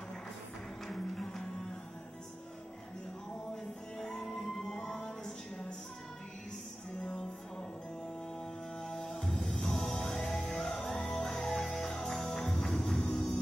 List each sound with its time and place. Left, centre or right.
0.8 s music: centre
4.2 s music: left
7.0 s music: centre
8.8 s music: centre
13.0 s music: left